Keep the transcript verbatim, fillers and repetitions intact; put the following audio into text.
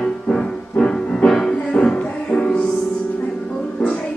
Let it burst like old.